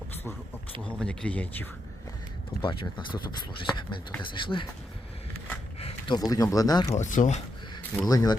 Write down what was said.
Обслуговування клієнтів. Побачимо, як нас тут обслужать. Ми туди зайшли. То Волиньобленерго, а це Волинь.